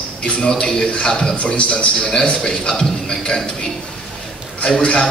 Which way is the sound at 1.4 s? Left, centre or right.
Left.